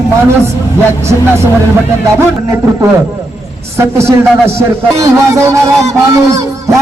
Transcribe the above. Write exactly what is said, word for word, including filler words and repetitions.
माणूस या चिन्हासमोरील बटन दाबून नेतृत्व सत्यशील दादा शेरकर वाजवणारा माणूस.